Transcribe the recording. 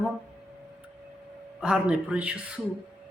Гарної пори часу.